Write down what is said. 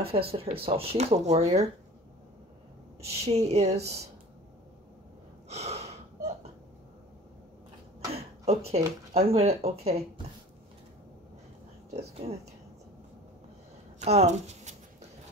Manifested herself. She's a warrior. She is. Okay, I'm just gonna.